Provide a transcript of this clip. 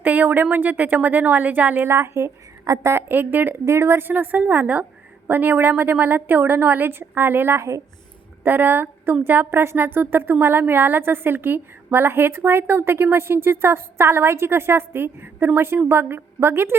ते एवढे म्हणजे त्याच्यामध्ये नॉलेज आलेलं आहे. आता एक दीड दीड वर्ष नसेल झालं, पण एवढ्यामध्ये मला तेवढं नॉलेज आलेलं आहे. तर तुमच्या प्रश्नाचं उत्तर तुम्हाला मिळालंच असेल की मला हेच माहीत नव्हतं की मशीनची चालवायची कशी असती. तर मशीन बघितली.